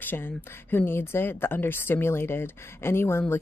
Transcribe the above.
Who needs it? The understimulated. Anyone looking.